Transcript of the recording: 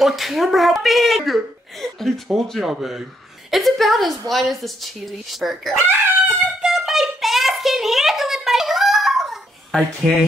On camera, how big? I told you how big. It's about as wide as this cheesy burger. Ah, my face can handle it, my I can't.